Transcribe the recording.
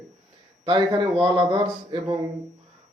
তাই এখানে all others এবং